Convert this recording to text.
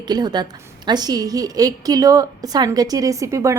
देखील होतात. अशी ही 1 किलो सांडग्याची रेसिपी.